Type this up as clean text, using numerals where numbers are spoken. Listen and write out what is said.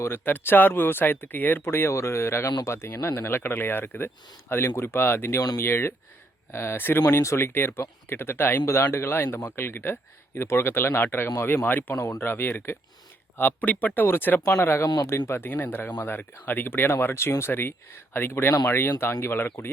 ஒரு தற்சார்பு விவசாயத்துக்கு ஏற்புடைய ஒரு ரகம்னு பார்த்தீங்கன்னா இந்த நிலக்கடலையாக இருக்குது. அதுலேயும் குறிப்பாக திண்டிவனம் 7 சிறுமணின்னு சொல்லிக்கிட்டே இருப்போம். கிட்டத்தட்ட 50 ஆண்டுகளாக இந்த மக்கள்கிட்ட இது புழக்கத்தில் நாட்டு ரகமாகவே மாறிப்போன ஒன்றாகவே இருக்குது. அப்படிப்பட்ட ஒரு சிறப்பான ரகம் அப்படின்னு பார்த்தீங்கன்னா இந்த ரகமாக தான் இருக்குது. அதிகப்படியான வறட்சியும் சரி, அதிகப்படியான மழையும் தாங்கி வளரக்கூடிய.